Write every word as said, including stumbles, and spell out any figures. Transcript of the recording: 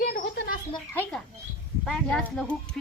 होतं ना असलं आहे का? हे असलं हुक.